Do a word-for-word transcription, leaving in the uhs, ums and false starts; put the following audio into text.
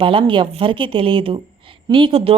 బలం ఎవ్వరికీ తెలియదు. నీకు ద్రో.